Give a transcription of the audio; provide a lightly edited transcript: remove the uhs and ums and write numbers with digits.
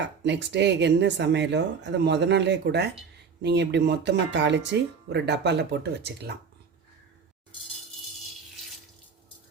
Next day என்ன சமையலோ அதை முத நாளே கூட நீங்கள் இப்படி மொத்தமாக தாளித்து ஒரு டப்பாவில் போட்டு வச்சுக்கலாம்.